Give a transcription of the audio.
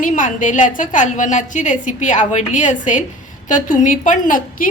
आणि मांदेल्याचं कालवणाची रेसिपी आवडली असेल तर तुम्ही पण नक्की.